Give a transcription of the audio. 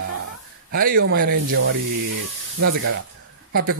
はい、お前のエンジン終わり。なぜか800。